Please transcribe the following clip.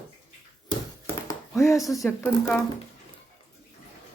O Jezus, jak pęka.